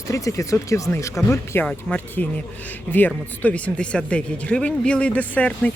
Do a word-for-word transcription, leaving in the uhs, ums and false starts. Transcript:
тридцять відсотків знижка. нуль п'ять Мартіні Вермут сто вісімдесят дев'ять гривень, білий десертний.